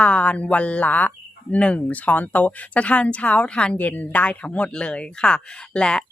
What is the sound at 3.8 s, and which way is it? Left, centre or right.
Speech, left.